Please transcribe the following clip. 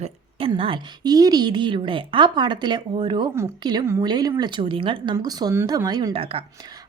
എന്നാൽ ഈ രീതിയിലൂടെ ആ പാഠത്തിലെ ഓരോ മുക്കിലും മൂലയിലുമുള്ള ചോദ്യങ്ങൾ നമുക്ക് സ്വന്തമായി ഉണ്ടാക്കാം.